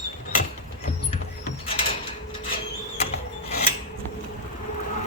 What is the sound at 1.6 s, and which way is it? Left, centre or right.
Mechanisms, centre.